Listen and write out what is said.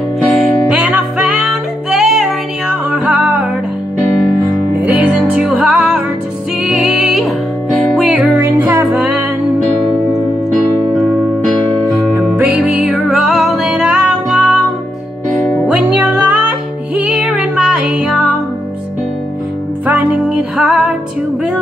And I found it there in your heart. It isn't too hard to see we're in heaven. And baby, you're all that I want. When you're lying here in my arms, I'm finding it hard to believe.